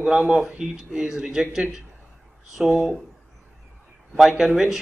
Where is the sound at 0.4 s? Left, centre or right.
Centre.